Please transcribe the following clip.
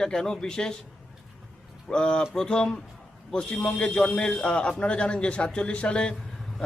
কেন বিশেষ? প্রথম পশ্চিমবঙ্গের জন্মের, আপনারা জানেন যে 47 সালে।